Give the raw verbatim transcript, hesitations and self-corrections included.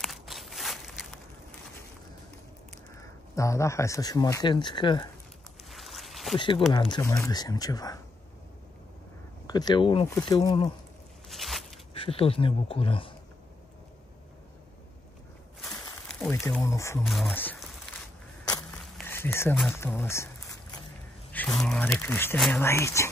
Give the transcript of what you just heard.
Da, da, hai să fim atenți că cu siguranță mai găsim ceva. Câte unul, câte unul și tot ne bucurăm. Uite unul frumos și sănătos și mare crește el aici.